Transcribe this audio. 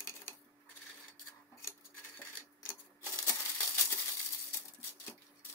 (no speech)